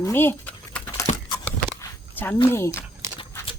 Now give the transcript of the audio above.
장미. 장미.